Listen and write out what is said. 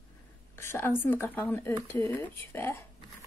Qışa ağzını qapağını örtük və.